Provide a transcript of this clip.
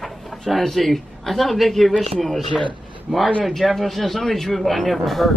Trying to see. I thought Vicki Richmond was here. Margaret Jefferson, some of these people I never heard.